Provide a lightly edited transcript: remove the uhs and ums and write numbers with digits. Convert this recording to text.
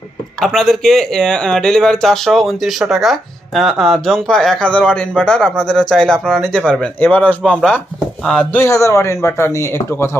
আপনাদেরকে delivery charge সহ 2900 টাকা। জংফা 1000 ওয়াট ইনভার্টার আপনারা চাইলে আপনারা নিতে পারবেন। এবার আসবো আমরা 2000 ওয়াট ইনভার্টার নিয়ে একটু কথা।